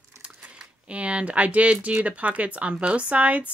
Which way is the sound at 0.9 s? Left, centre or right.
Right.